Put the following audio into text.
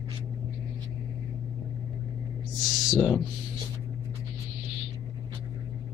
So.